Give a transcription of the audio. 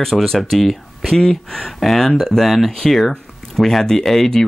So we'll just have dP, and then here we had the A.